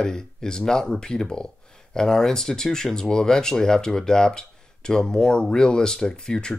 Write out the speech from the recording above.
Is not repeatable, and our institutions will eventually have to adapt to a more realistic future.